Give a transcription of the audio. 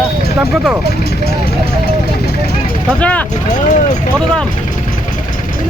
দাম কত চাচা? কত দাম?